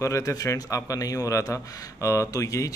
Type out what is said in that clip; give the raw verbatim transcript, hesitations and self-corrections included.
कर रहे थे फ्रेंड्स, आपका नहीं हो रहा था, तो यही।